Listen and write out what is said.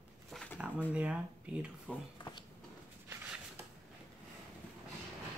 That one there, beautiful.